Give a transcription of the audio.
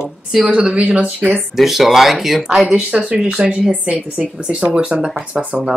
Se gostou do vídeo, não se esqueça. Deixa o seu like. Aí deixa suas sugestões de receita. Eu sei que vocês estão gostando da participação da